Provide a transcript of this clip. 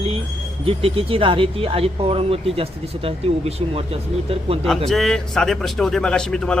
जी टीकेची धार आहे ती अजित पवारांवरती जास्त दिसत आहे, ती ओबीसी मोर्चा असली तर कोणत्याही आमचे साधे प्रश्न होते, मगाशी मी तुम्हाला.